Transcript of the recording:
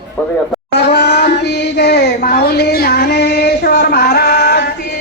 भगवान की जय. माऊली ज्ञानेश्वर महाराज की.